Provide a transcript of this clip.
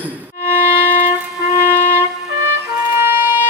(no speech)